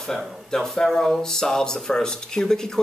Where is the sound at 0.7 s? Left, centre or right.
Centre.